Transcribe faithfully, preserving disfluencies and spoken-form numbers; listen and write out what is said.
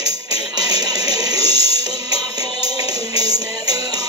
I got no roots, but my home was never.